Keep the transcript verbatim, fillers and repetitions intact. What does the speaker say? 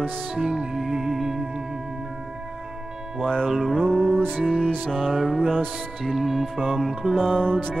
Singing while roses are rusting from clouds.